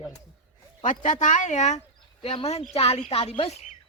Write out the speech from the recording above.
50 થાય ને તો એમાં છે ને 40 તારી બસ.